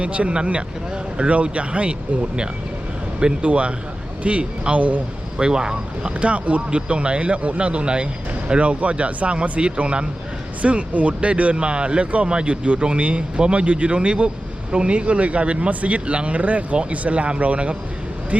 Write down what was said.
เช่นนั้นเนี่ย เราจะให้อูฐเนี่ย เป็นตัวที่เอาไปวาง ถ้าอูฐหยุดตรงไหนและอูฐนั่งตรงไหน เราก็จะสร้างมัสยิดตรงนั้น ซึ่งอูฐได้เดินมาแล้วก็มาหยุดอยู่ตรงนี้พอมาหยุดอยู่ตรงนี้ปุ๊บตรงนี้ก็เลยกลายเป็นมัสยิดหลังแรกของอิสลามเรานะครับ ที่